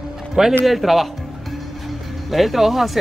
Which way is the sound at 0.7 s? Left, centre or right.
Centre.